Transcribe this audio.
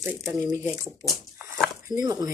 Ito ipamimigay ko po. Hindi mo ako.